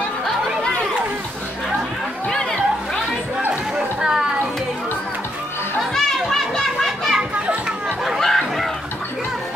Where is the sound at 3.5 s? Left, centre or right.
Centre.